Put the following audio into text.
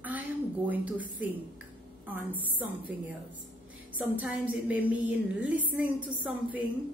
I am going to think on something else. Sometimes it may mean listening to something.